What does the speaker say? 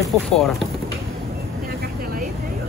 Por fora. Tem a cartela aí? Tem?